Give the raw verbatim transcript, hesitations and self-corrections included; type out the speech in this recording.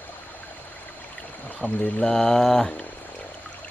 Alhamdulillah.